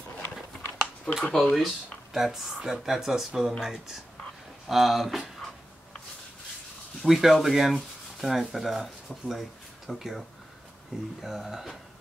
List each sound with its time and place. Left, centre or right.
0.7 s speech: centre
2.1 s speech: centre
7.0 s speech: centre
7.4 s sanding: centre
9.8 s speech: centre
10.9 s speech: centre